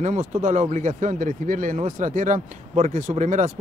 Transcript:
Tenemos toda la obligación de recibirle en nuestra tierra porque su primera esposa.